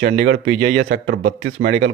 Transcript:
Chandigarh PGI या sector 32 medical.